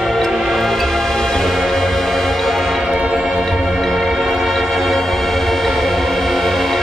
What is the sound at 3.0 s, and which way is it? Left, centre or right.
Music, centre.